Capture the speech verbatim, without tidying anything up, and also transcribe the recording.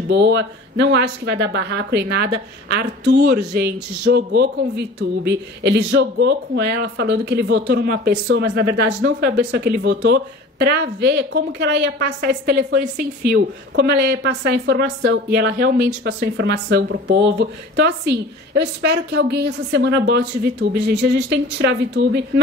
Boa, não acho que vai dar barraco nem nada. Arthur, gente, jogou com Viih Tube, ele jogou com ela falando que ele votou numa pessoa, mas na verdade não foi a pessoa que ele votou, pra ver como que ela ia passar esse telefone sem fio, como ela ia passar a informação, e ela realmente passou a informação pro povo. Então assim, eu espero que alguém essa semana bote Viih Tube, gente. A gente tem que tirar Viih Tube.